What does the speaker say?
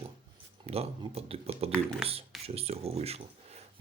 Да? Ми подивимось, що з цього вийшло.